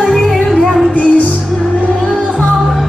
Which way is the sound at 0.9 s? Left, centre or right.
Left.